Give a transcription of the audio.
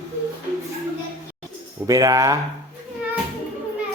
उभे राहा.